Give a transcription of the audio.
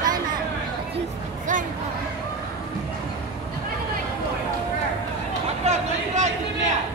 Один специально. Макар, ну играйте, бля!